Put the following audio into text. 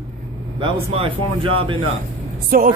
That was my former job in So,